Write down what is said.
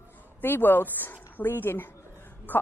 The world's leading